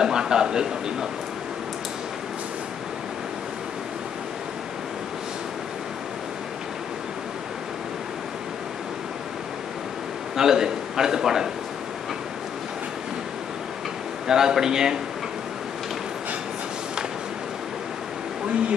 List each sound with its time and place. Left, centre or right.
0.0 s a man's voice: centre
10.3 s a man's voice: centre
14.2 s a man's voice: centre